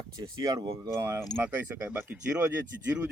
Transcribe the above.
છે શિયાળમાં કહી શકાય. બાકી જીરું.